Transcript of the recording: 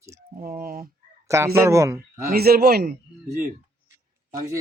ও। আপনার বোন? হ্যাঁ। নিজের বোন? জি। আমি।